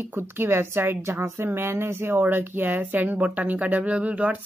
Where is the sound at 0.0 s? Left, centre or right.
Right.